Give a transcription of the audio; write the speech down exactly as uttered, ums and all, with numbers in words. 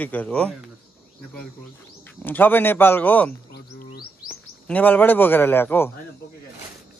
हो। नेपालको। सबै नेपालको हो? हजुर। नेपालबाटै बोकेर ल्याएको?